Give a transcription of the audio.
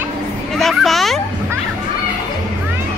Is that fun?